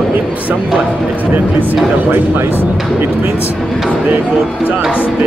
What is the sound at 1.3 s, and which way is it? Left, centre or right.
Speech, right.